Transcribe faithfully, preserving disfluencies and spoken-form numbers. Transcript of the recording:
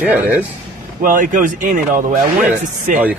Yeah, it is. Well, it goes in it all the way. I want it to sit. Oh, you